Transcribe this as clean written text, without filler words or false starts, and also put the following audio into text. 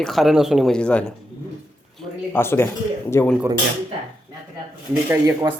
खारं नसून म्हणजे झालं. असू द्या, जेवण करून घ्या. मी काय 1 वाजता.